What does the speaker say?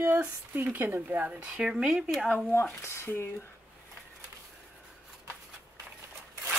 Just thinking about it here. Maybe I want to